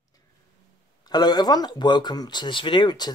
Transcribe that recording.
Hello everyone, welcome to this video.